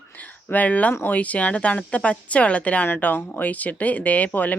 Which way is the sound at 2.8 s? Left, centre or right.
Left.